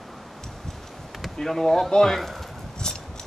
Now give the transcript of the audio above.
Feet on the wall, boing.